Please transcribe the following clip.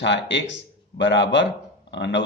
X બરાબર 9.